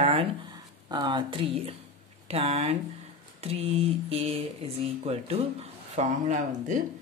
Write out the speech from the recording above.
Tan 3A, tan 3A is equal to formula வந்து.